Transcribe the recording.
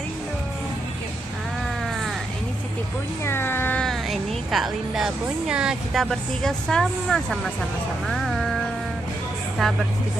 Ah, ini Siti punya, ini Kak Linda punya. Kita bertiga sama. Kita bertiga.